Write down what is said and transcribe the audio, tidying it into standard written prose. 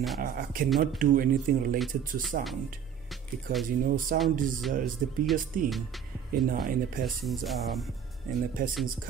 I cannot do anything related to sound, because you know sound is the biggest thing in a person's